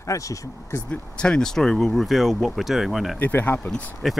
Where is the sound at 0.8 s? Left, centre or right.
Centre.